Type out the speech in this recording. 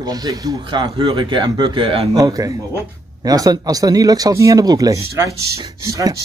Want ik doe graag hurken en bukken en noem maar op. Ja, als dat niet lukt, zal het niet aan de broek liggen. Stretch, stretch.